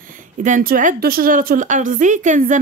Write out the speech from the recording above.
إذا تعد شجرة الأرز كنزا.